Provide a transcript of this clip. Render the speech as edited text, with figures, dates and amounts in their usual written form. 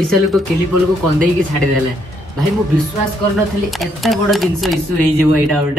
ଓଡ଼ିଶା ଲୋକ କିଲିପଲକୁ କନ୍ଦେଇକି ଛାଡ଼ିଦେଲେ। ଭାଇ, ମୁଁ ବିଶ୍ୱାସ କରିନଥିଲି ଏତେ ବଡ଼ ଜିନିଷ ଇସ୍ୟୁ ହେଇଯିବ ଏଇଟା ଗୋଟେ।